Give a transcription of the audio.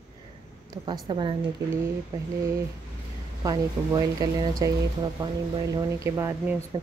तो पास्ता बनाने के लिए पहले पानी को बॉईल कर लेना चाहिए। थोड़ा पानी बॉईल होने के बाद में उसमें।